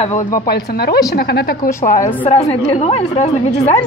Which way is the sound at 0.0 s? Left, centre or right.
Left.